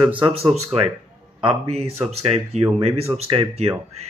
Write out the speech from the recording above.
सब सब्सक्राइब, आप भी सब्सक्राइब किए हो, मैं भी सब्सक्राइब किया हूँ।